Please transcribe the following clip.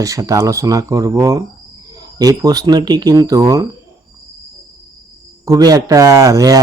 সাথে আলোচনা করব। এই প্রশ্নটি কিন্তু খুবই একটা রেয়ার।